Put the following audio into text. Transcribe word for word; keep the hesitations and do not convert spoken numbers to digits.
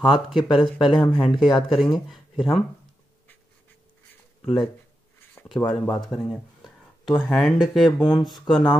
हाथ के पहले पहले हम हैंड के याद करेंगे, फिर हम लेग के बारे में बात करेंगे। तो हैंड के बोन्स का नाम।